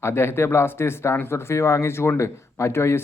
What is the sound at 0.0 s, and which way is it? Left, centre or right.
Speech, left.